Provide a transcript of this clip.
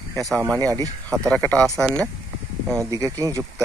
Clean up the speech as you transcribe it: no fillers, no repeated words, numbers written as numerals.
මෙයා සාමාන්‍ය අඩි 4කට ආසන්න දිගකින් යුක්තයි.